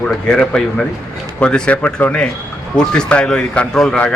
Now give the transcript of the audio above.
కూడా గేరపై ఉన్నది. కొద్దిసేపట్లోనే పూర్తి స్థాయిలో ఇది కంట్రోల్ రాగా.